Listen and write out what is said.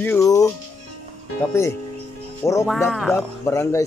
View Kape. Purok Dapdap, Barangay.